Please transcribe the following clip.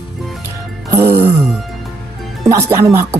Nok jame aku.